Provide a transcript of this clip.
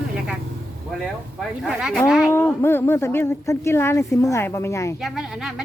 แล้วก็ บ่แล้วไป กินเท่าไร โอ้ ก็ได้ มื้อตะเบียท่านกินหลายเลยสิเมื่อยบ่แม่ใหญ่ ยามันอันนั้นมัน